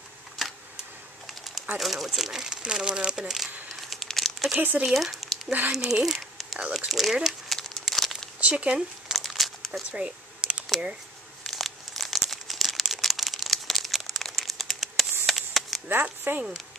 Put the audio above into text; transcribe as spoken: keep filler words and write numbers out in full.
I don't know what's in there, and I don't want to open it. A quesadilla that I made. That looks weird. Chicken. That's right here. That thing.